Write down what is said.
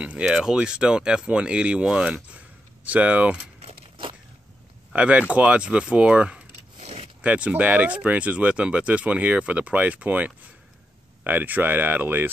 Yeah, Holystone F181. So, I've had quads before, had some bad experiences with them, but this one here, for the price point, I had to try it out at least.